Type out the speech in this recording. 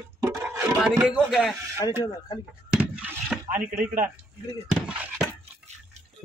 पाणी घे गो काय. खाली ठेव जरा, खाली घे. आणि इकडे इकडे. इकडे घे.